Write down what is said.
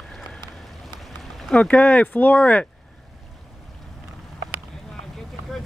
Okay, floor it. Hang on, get the good